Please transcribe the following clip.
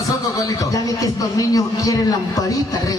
Pasó, Cocolito? Ya vi que estos niños quieren lamparita.